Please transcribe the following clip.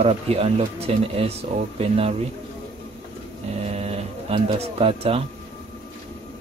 RP unlock 10S or binary, underscatter.